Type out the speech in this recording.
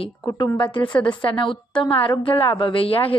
कुटुंबातील सदस्यांना उत्तम आरोग्य लाभावे या.